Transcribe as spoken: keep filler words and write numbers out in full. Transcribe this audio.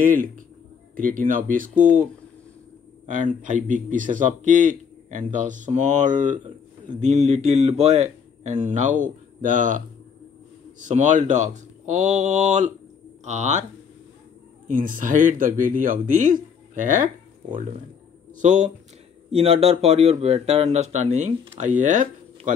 Milk, three tin of biscuit, and five big pieces of cake, and the small thin little boy, and now the small dogs, all are inside the belly of this fat old man. So in order for your better understanding, I have.